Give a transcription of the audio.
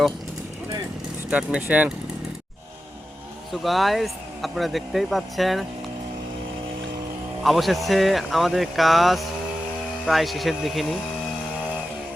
Start machine. So guys, আপনারা দেখতেই পাচ্ছেন অবশেষে আমাদের কাজ প্রায় শেষের দিকে।